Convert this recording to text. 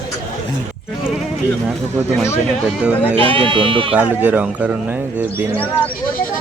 ఈ మేకపోతు మంచిగానే పెద్దగా ఉన్నది కానీ దీని రెండు కాళ్ళు జర వంకర ఉన్నాయి. దీన్ని.